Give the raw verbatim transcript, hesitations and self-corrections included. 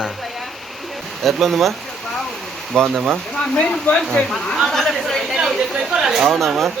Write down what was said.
ఎట్లుందమ్మా? బాగుందమ్మా? అవునమ్మా.